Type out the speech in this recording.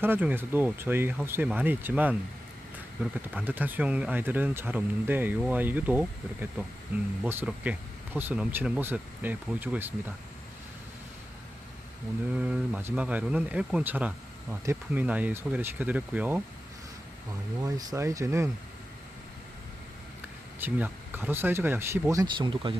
차라 중에서도 저희 하우스에 많이 있지만 이렇게 또 반듯한 수형 아이들은 잘 없는데 이 아이 유독 이렇게 또 멋스럽게 포스 넘치는 모습, 네, 보여주고 있습니다. 오늘 마지막 아이로는 엘콘 차라 대품인 아이 소개를 시켜드렸고요. 이 아이 사이즈는 지금 약 가로 사이즈가 약 15cm 정도까지.